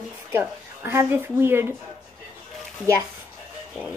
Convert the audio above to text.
Let's go. I have this weird yes thing.